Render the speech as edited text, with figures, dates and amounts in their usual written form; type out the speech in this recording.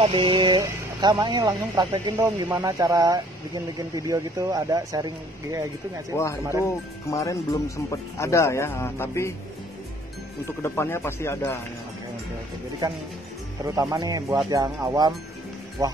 Di Kamail langsung praktekin dong gimana cara bikin-bikin video gitu, ada sharing kayak gitu nggak sih? Wah, kemarin? Itu kemarin belum sempet ada ya, tapi untuk kedepannya pasti ada ya. Oke. Jadi kan terutama nih buat yang awam, wah.